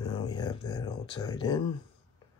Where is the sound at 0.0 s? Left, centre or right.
Centre.